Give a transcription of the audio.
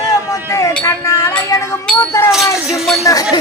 முத்து கண்ணால எனக்கு மூத்திரம் வருது முன்ன.